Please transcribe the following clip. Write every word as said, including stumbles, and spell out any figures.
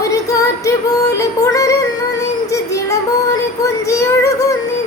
ഒരു കാറ്റ് പോലെ പുണരുന്നു നെഞ്ച്, ജിള പോലെ കൊഞ്ചിയൊഴുകുന്നി.